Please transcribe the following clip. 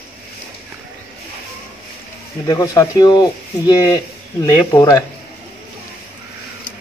देखो साथियों, ये लेप हो रहा है।